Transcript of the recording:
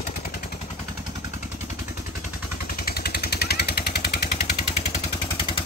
(no speech)